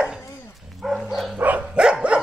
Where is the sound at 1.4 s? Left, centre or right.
Right.